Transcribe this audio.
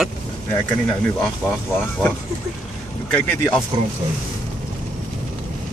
Nee, ek kan nie nou nie. Wag, wag, wag, wag. Kyk net hier afgrond gou.